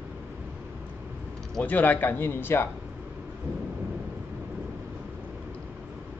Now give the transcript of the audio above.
我就来感应一下。